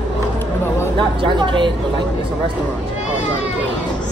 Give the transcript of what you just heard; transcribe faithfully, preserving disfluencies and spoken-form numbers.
Not Johnny Cage, but like it's a restaurant called Johnny Cage.